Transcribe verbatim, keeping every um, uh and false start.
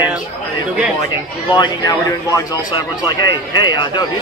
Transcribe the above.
We're vlogging. We're vlogging now. We're doing vlogs also. Everyone's like, hey, hey, uh, Dove, you